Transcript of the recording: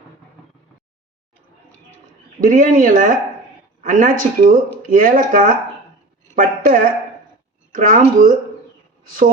பிரியாணி இலை, அன்னாச்சிப்பூ, ஏலக்காய், பட்டை, கிராம்பு,